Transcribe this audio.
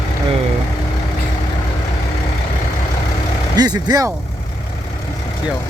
เออ20เที่ยว20เที่ยว